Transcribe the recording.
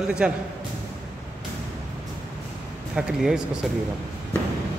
जल्दी चल, थक लियो इसको शरीर अब।